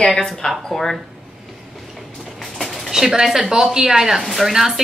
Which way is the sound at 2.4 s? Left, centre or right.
Centre.